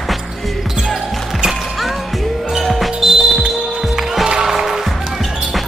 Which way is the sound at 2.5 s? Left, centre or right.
Centre.